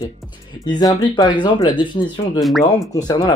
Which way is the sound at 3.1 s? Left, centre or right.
Centre.